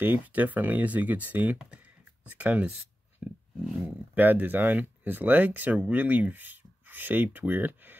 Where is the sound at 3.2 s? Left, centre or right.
Centre.